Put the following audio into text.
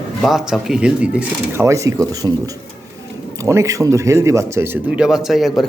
বাচ্চা কি হেলদি দেখছেন, খাওয়াইছি কত সুন্দর, অনেক সুন্দর হেলদি বাচ্চা হয়েছে। দুইটা বাচ্চাই একবারে।